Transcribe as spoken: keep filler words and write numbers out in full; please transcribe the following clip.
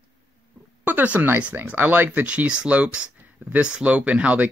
But there's some nice things. I like the cheese slopes, this slope and how they